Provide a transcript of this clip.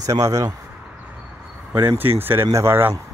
Dem have, yuh know. But dem think seh dem never wrong.